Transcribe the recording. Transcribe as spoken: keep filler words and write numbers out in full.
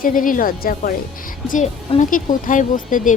নিজেদেরই লজ্জা করে যে ওনাকে কোথায় বসতে দেব।